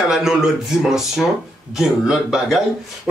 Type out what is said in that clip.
La nan lòt dimansyon, gen lòt bagay.